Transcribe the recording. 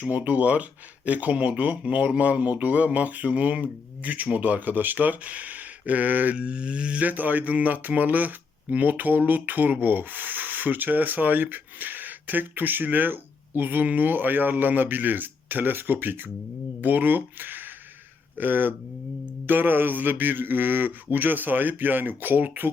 Modu var. Eco modu, normal modu ve maksimum güç modu arkadaşlar. LED aydınlatmalı motorlu turbo fırçaya sahip. Tek tuş ile uzunluğu ayarlanabilir. Teleskopik boru. Dar ağızlı bir uca sahip, yani koltuk.